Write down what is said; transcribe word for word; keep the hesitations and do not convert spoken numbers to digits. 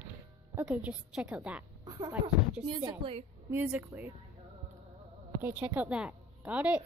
Okay, just check out that. What she just said. Musically. Musically. Okay, check out that. Got it?